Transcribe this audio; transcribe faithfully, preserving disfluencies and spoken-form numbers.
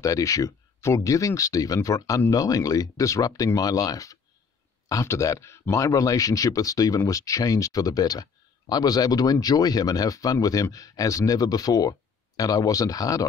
That issue, forgiving Stephen for unknowingly disrupting my life. After that, my relationship with Stephen was changed for the better. I was able to enjoy him and have fun with him as never before, and I wasn't hard on